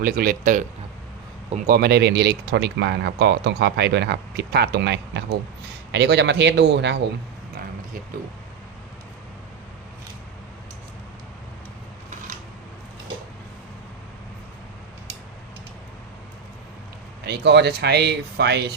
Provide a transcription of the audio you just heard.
Regulator ครับ ผมก็ไม่ได้เรียนอิเล็กทรอนิกส์มานะครับ ก็ต้องขออภัยด้วยนะครับ ผิดพลาดตรงไหนนะครับผม อันนี้ก็จะมา test ดูนะครับผมมา test ดู อันนี้ก็จะใช้ไฟ